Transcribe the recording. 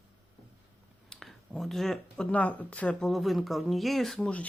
Отже, одна це половинка однієї смужечки.